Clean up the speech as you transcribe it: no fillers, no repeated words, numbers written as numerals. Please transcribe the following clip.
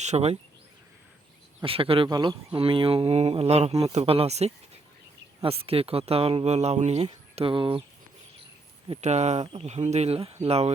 সবাই? আশা করি ভালো। আমিও আল্লাহর রহমতে ভালো আছি। আজকে কথা বলবো লাউ নিয়ে। তো এটা আলহামদুলিল্লাহ লাউ।